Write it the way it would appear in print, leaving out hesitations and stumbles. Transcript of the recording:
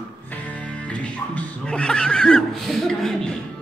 Když usnou,